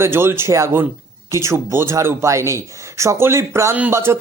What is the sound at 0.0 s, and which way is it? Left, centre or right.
Speech, right.